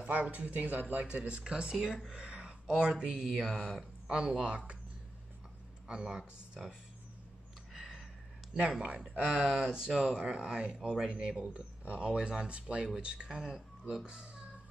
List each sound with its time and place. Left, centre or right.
0.0 s speech: right
2.1 s a sound: centre
2.9 s speech: centre
5.9 s speech: centre
7.7 s a sound: centre
9.0 s speech: centre
13.4 s speech: centre
14.0 s speech: centre